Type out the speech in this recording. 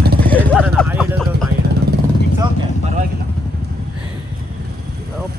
ಏನ್ ಮಾಡೋಣ, ಹಾಯ್ ಹೇಳಿದ್ರು ನಾಯಿ ಹೇಳಲ್ಲ. It's okay, ಪರವಾಗಿಲ್ಲ.